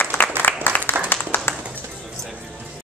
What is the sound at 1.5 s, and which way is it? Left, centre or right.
Bird, left.